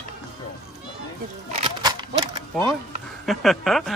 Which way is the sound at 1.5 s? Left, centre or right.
Centre.